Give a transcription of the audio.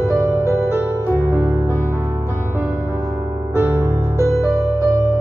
(no speech)